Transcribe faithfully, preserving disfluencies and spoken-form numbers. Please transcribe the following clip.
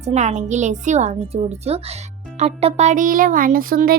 അച്ഛനാണെങ്കിൽ ലസ്സി വാങ്ങിച്ചു കുടിച്ചു. അട്ടപ്പാടിയിലെ വനസുന്ദരി.